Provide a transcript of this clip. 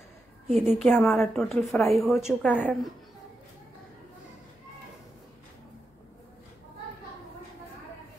ये देखिए हमारा टोटल फ्राई हो चुका है।